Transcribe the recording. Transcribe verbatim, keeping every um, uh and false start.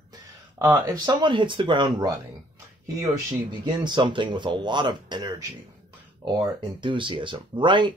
Uh, if someone hits the ground running, he or she begins something with a lot of energy or enthusiasm right.